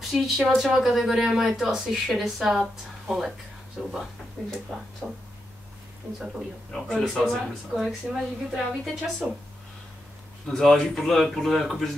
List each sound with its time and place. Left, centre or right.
0.1 s speech: centre
4.4 s speech: centre
5.0 s speech: centre
6.7 s speech: centre
10.4 s speech: centre